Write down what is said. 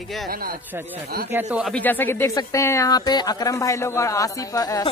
ठीक है। अच्छा ठीक है। तो अभी जैसा कि देख सकते हैं यहाँ पे अकरम भाई लोग और आसिफ।